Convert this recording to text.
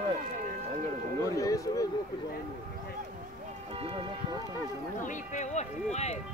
Lipe oči moje.